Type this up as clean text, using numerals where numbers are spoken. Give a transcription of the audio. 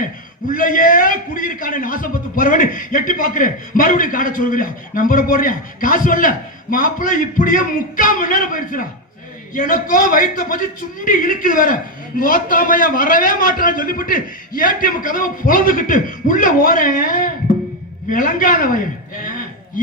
உள்ளேயே குடியிருக்கானே நாசப்பத்து போறவனு எட்டி பாக்குறேன். மறுபடியும் காடை சொல்கிறியா, நம்பரை போடுறியா, காசு வரல. மாப்பிள்ளை இப்படியே 3/4 மணி நேரம் போயிருச்சுடா. எனக்கோ வயித்த பத்தி சுண்டி இழுக்குது வேற. கோத்தாமையா வரவே மாட்டான்னு சொல்லிவிட்டு ஏடிஎம் கதவை பொழந்துக்கிட்டு உள்ள ஓரேன். விளங்காத வயன்.